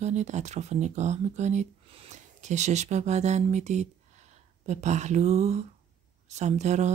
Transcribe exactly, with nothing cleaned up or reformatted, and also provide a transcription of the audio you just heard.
کنید، اطراف نگاه می‌کنید، کشش به بدن می‌دید، به پهلو، سمت راست.